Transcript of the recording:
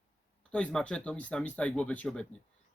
Ktoś z maczetą, islamista i głowę ci obetnie.